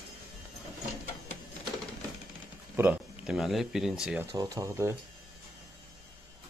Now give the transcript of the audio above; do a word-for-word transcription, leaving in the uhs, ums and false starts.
Bura deməli birinci yataq otağıdır.